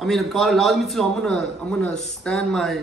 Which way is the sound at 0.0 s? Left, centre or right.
Centre.